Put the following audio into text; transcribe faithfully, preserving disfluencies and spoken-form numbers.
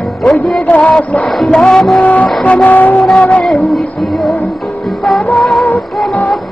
Hoy llegas a su lado como una bendición. Jamás, jamás.